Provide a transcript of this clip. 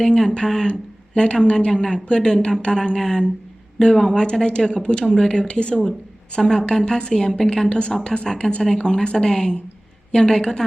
ได้งานพากย์และทำงานอย่างหนักเพื่อเดินตามตารางงาน โดยหวังว่าจะได้เจอกับผู้ชมโดยเร็วที่สุดสำหรับการพากย์เสียงเป็นการทดสอบทักษะการแสดงของนักแสดง อย่างไรก็ตาม